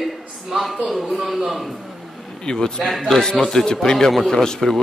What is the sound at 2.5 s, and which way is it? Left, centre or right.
Speech, left.